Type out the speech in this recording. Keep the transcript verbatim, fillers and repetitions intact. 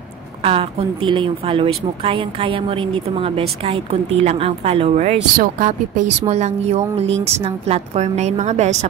Uh, kunti lang yung followers mo. Kayang-kaya mo rin dito mga best kahit kunti lang ang followers. So, copy-paste mo lang yung links ng platform na yun mga best sa